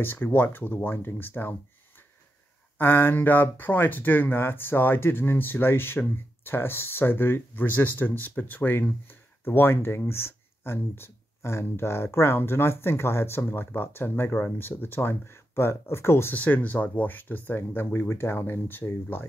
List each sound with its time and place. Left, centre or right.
0.0 s speech: left
2.8 s speech: left